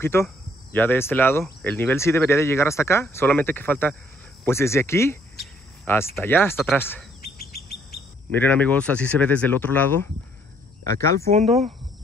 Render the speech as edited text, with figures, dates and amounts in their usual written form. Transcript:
Ya de este lado, el nivel sí debería de llegar hasta acá, solamente que falta pues desde aquí hasta allá, hasta atrás. Miren, amigos, así se ve desde el otro lado. Acá al fondo.